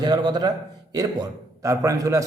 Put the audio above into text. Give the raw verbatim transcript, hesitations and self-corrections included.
গেল কথাটা? এরপর তারপর আমি চলে আসছি।